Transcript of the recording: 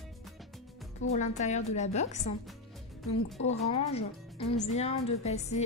Pour l'intérieur de la box, donc orange, on vient de passer